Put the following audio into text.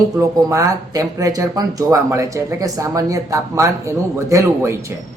અમુક લોકોમાં ટેમ્પરેચર પણ જોવા મળે છે, એટલે કે સામાન્ય તાપમાન એનું વધેલું હોય છે.